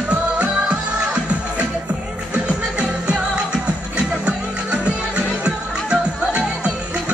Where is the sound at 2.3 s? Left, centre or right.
Right.